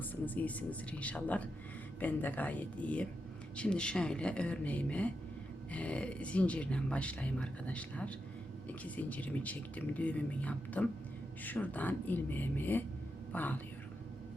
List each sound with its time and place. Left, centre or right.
0.0 s speech: centre